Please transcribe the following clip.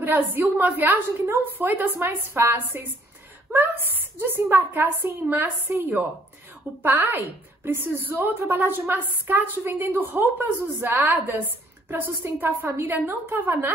Brasil, uma viagem que não foi das mais fáceis, mas desembarcassem em Maceió. O pai precisou trabalhar de mascate vendendo roupas usadas para sustentar a família, não estava nada.